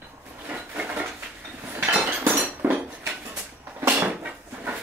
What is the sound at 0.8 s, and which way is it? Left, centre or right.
Dishes, right.